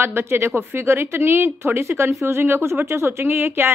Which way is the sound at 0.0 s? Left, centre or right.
Right.